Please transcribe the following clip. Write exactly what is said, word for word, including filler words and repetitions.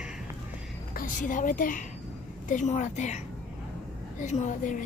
Cause see that right there? There's more up there. There's more up there.